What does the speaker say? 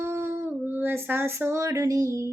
असा सोडुनी.